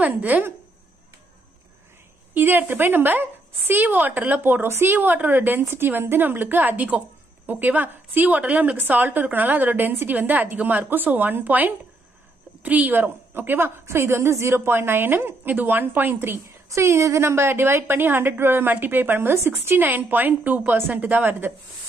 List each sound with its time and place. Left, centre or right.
0.0 s a woman's voice: right
2.3 s a woman's voice: right
4.9 s a woman's voice: right
16.6 s a woman's voice: right